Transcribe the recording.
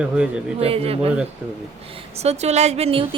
হয়ে যাবে, এটা আপনি মনে রাখতে হবে। সো চলে আসবে নিউ।